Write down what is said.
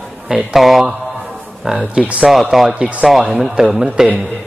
ให้ต่อ จิ๊กซอว์ต่อจิ๊กซอว์ให้มันเติมมันเต็ม